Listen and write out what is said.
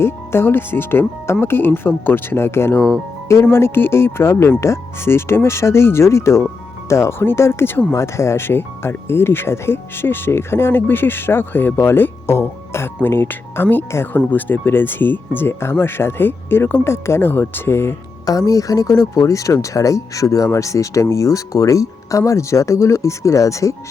তাহলে সিস্টেম আমাকে ইনফর্ম করছে না কেন? এর মানে কি এই প্রবলেমটা সিস্টেমের সাথেই জড়িত? তখনই তার কিছু মাথায় আসে আর এরই সাথে সে সেখানে অনেক বেশি শখ হয়ে বলে, ও এক মিনিট, আমি এখন বুঝতে পেরেছি যে আমার সাথে এরকমটা কেন হচ্ছে। আমি এখানে কোনো পরিশ্রম ছাড়াই শুধু আমার সিস্টেম ইউজ করেই আমার যতগুলো স্কিল আছে।